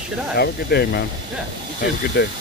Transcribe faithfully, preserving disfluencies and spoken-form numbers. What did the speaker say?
Should I? Have a good day, man. Yeah, you too. Have a good day.